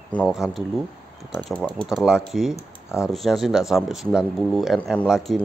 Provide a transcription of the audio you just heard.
Nolkan dulu, kita coba putar lagi. Harusnya sih tidak sampai 90 nm lagi.